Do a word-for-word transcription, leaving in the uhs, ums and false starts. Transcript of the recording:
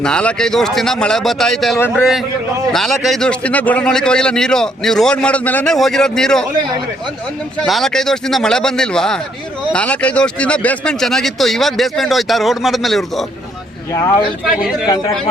ನಾಲ್ಕೈದು ವರ್ಷದಿಂದ ಮಳೆ ಬತ್ತಾಯ್ತೆ ಅಲ್ವನ್ರಿ? ನಾಲ್ಕೈದು ವರ್ಷದಿಂದ ಗೋಡನೊಳಗೆ ಹೋಗಿಲ್ಲ ನೀರು. ನೀವು ರೋಡ್ ಮಾಡಿದ್ಮೇಲೆ ಹೋಗಿರೋದು ನೀರು. ನಾಲ್ಕೈದು ವರ್ಷದಿಂದ ಮಳೆ ಬಂದಿಲ್ವಾ? ನಾಲ್ಕೈದು ವರ್ಷದಿಂದ ಬೇಸ್ಮೆಂಟ್ ಚೆನ್ನಾಗಿತ್ತು, ಇವಾಗ ಬೇಸ್ಮೆಂಟ್ ಹೋಯ್ತಾ ರೋಡ್ ಮಾಡಿದ್ಮೇಲೆ ಇವ್ರದ್ದು? ಯಾವ ಕಾಂಟ್ರಾಕ್ಟ್.